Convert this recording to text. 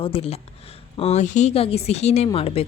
ಬರೋದಿಲ್ಲ. ಹೀಗಾಗಿ ಸಿಹಿನೇ ಮಾಡಬೇಕು.